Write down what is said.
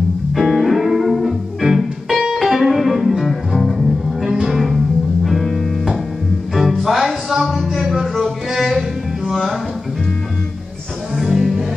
Faz algum tempo eu joguei no ar.